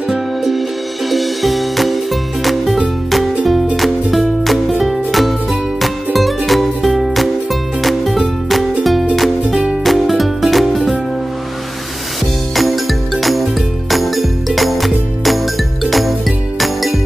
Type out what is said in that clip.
(no speech)